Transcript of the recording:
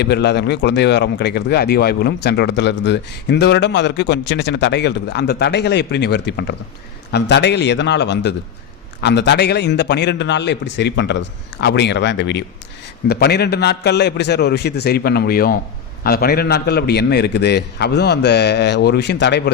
பேர் இல்லாதவங்களுக்கு குழந்தை வரம் கிடைக்கிறதுக்கு அதிக வாய்ப்புகளும் சென்ற இடத்துல இருந்தது. இந்த வருடம் அதற்கு கொஞ்சம் சின்ன சின்ன தடைகள் இருக்குது. அந்த தடைகளை எப்படி நிவர்த்தி பண்ணுறது, அந்த தடைகள் எதனால் வந்தது, அந்த தடைகளை இந்த 12 நாளில் எப்படி சரி பண்ணுறது அப்படிங்கிறதான் இந்த வீடியோ. இந்த 12 நாட்களில் எப்படி சார் ஒரு விஷயத்தை சரி பண்ண முடியும், அந்த 12 நாட்களில் அப்படி என்ன இருக்குது, அதுவும் அந்த ஒரு விஷயம் தடைப்படுது.